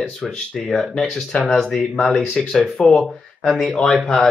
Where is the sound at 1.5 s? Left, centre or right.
Centre.